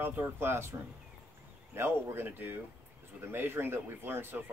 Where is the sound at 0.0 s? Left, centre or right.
Right.